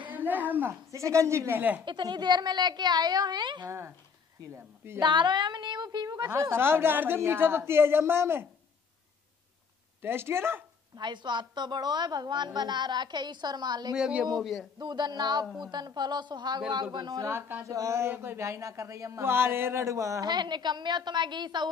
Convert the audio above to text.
ले अम्मा, शिकंजी पी ले। इतनी देर में लेके आए हो, हैं? हाँ, पी ले अम्मा। डारो है नींबू फीबू कछु? हाँ, सब डार दे, मीठा तो तेज है अम्मा में। टेस्टी है ना? भाई स्वाद तो बड़ो है, भगवान बना राखे, ईश्वर मालिक। वो भी है, वो भी है। दूधन नाव, पूतन फलो, सुहाग वाग बनो रे। सुहाग कहाँ से बनो रही है? कोई ब्याह ना कर रही है अम्मा। कुंवारे रड़ुआ। है निकम्मे हो, तुम्हारी घी।